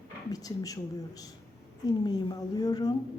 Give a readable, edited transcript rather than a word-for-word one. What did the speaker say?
bitirmiş oluyoruz. İlmeğimi alıyorum.